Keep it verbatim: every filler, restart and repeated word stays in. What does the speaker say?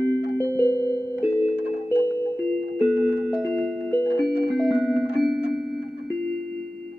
(no speech)